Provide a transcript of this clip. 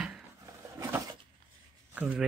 Comes with